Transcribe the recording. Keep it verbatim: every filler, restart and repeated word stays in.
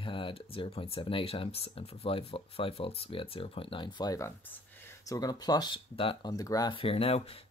Had zero point seven eight amps, and for five, five volts we had zero point nine five amps. So we're gonna plot that on the graph here now.